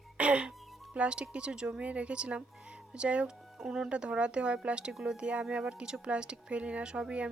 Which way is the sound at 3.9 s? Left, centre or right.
Centre.